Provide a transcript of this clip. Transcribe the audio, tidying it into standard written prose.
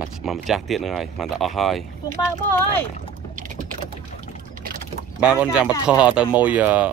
មកម្ចាស់ទៀតហ្នឹងហើយ បានតែអស់ហើយ ពងបើបងអើយ បាទបងចាំបន្តទៅមួយ។